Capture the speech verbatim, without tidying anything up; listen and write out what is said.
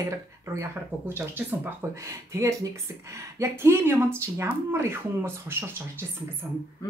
Руу яхааргүй гүйж орж исэн байхгүй. Тэгэл нэг хэсэг яг тийм юмд чи ямар их хүмүүс хошуурч орж исэн гэж санана.